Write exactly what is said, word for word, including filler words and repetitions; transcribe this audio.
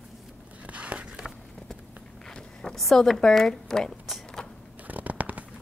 So the bird went.